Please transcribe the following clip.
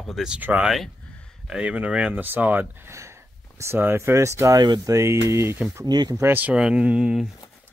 Of this tray, even around the side. So first day with the new compressor and